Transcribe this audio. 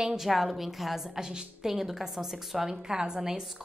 Tem diálogo em casa, a gente tem educação sexual em casa, na escola.